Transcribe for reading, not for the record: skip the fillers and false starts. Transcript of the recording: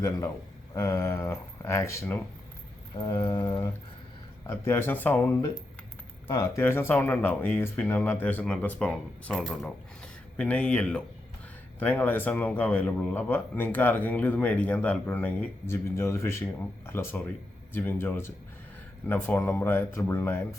ഇതുണ്ടാവും, ആക്ഷനും അത്യാവശ്യം സൗണ്ട് ഉണ്ടാവും. ഈ സ്പിന്നറിന് അത്യാവശ്യം നല്ല സൗണ്ട് ഉണ്ടാവും. പിന്നെ ഈ യെല്ലോ, ഇത്രയും കളേഴ്സാണ് നമുക്ക് അവൈലബിൾ ഉള്ളത്. അപ്പോൾ നിങ്ങൾക്ക് ആർക്കെങ്കിലും ഇത് മേടിക്കാൻ താല്പര്യമുണ്ടെങ്കിൽ ജിബിൻ ജോർജ് ഫിഷിംഗ്, അല്ല സോറി, ജിബിൻ ജോർജ്, എന്റെ ഫോൺ നമ്പറായ 999.